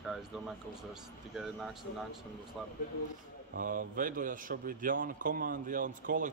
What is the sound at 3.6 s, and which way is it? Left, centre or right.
A man's voice, right.